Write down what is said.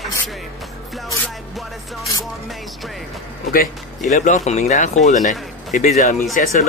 Ok, thì lớp lót của mình đã khô rồi này. Thì bây giờ mình sẽ sơn.